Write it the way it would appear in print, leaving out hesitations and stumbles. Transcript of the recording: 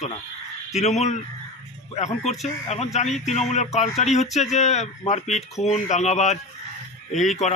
না। তৃণমূল এখন করছে, এখন জানি তৃণমূলের কালচারই হচ্ছে যে মারপিট, খুন, দাঙ্গাবাজ এই করা।